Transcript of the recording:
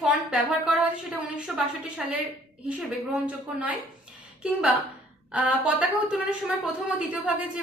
font ব্যবহার করা হয়েছে সেটা 1962 সালের হিসেবে গ্রহণযোগ্য নয়, কিংবা পতাকা উত্তোলনের সময় প্রথম ও দ্বিতীয় ভাগে যে